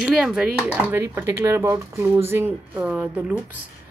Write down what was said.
Usually I'm very particular about closing the loops.